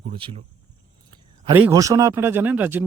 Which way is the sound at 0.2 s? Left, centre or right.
Centre.